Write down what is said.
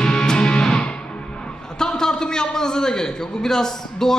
Tam tartımı yapmanıza da gerek yok. Bu biraz doğaç.